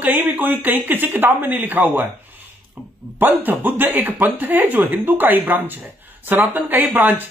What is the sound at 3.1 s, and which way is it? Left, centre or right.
A woman's voice, right.